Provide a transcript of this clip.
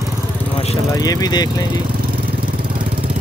माशाल्लाह ये भी देख लें जी।